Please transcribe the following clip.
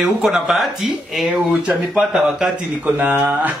Uko na bahati, uchanipata wakati niko na.